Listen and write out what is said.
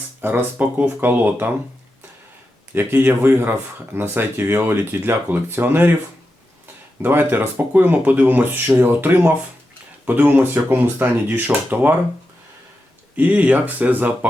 Розпаковка лота, який я виграв на сайті Violity для колекціонерів. Давайте розпакуємо, подивимось, що я отримав, подивимось, в якому стані дійшов товар і як все запаковано.